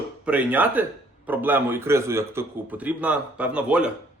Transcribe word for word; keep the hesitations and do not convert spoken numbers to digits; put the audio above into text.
Прийняти проблему і кризу як таку, потрібна певна воля.